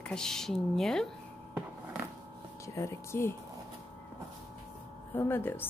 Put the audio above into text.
Caixinha. Tirar aqui. Oh, meu Deus.